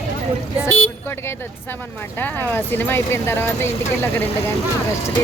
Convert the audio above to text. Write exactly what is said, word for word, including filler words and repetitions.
So food కోర్ట్కి అయితే వచ్చేసామన్నమాట. Cinema అయిపోయిన తర్వాత ఇంటికి వెళ్ళి ఒక రెండు గంటలు రెస్ట్.